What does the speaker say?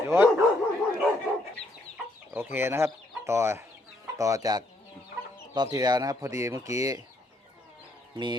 หยุด โอเคนะครับ ต่อจาก รอบที่แล้วนะครับ พอดีเมื่อกี้ มี